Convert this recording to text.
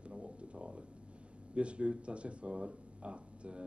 Av 80-talet beslutar sig för att.